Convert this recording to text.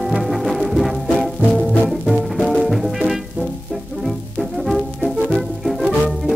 (no speech)